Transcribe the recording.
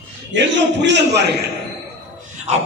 எல்லாம் புரிதல் பாருங்க.